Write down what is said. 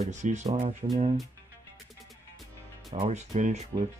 Like a seesaw action there. I always finish with